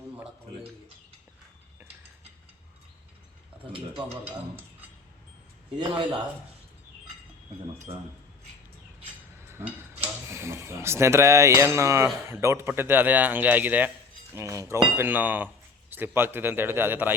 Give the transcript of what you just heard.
ಮಾಡಕ್ಕೆ ಬರಲ್ಲ ಇವರಿಗೆ. ಆ ಥರ ಸ್ಲಿಪ್ ಆಗ್ಬಾರ್ದಾ? ಇದೇನೋ ಇಲ್ಲ. ಮತ್ತೆ ಮಸ್ತ, ಹಾಂ, ಮತ್ತೆ ಮಸ್ತ. ಸ್ನೇಹಿತರೆ, ಏನು ಡೌಟ್ ಪಟ್ಟಿದ್ದೆ ಅದೇ ಹಂಗೆ ಆಗಿದೆ. Crown pin slip ಆಗ್ತಿದೆ ಅಂತ ಹೇಳಿದೆ, ಅದೇ ಥರ.